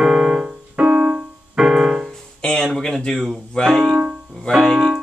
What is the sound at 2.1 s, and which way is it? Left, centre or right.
Music, centre.